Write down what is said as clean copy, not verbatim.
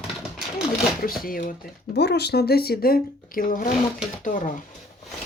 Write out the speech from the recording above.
І буду просіювати. Борошна десь іде кілограма 1,5.